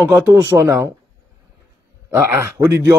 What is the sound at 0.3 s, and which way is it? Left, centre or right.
Speech, right.